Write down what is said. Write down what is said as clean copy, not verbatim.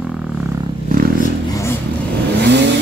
(no speech)